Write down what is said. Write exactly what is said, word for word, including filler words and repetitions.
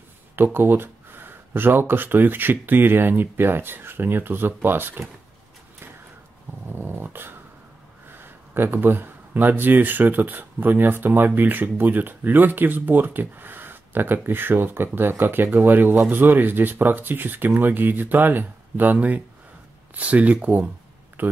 Только вот жалко, что их четыре, а не пять, что нету запаски. Вот. Как бы надеюсь, что этот бронеавтомобильчик будет легкий в сборке, так как еще, вот, когда, как я говорил в обзоре, здесь практически многие детали даны целиком.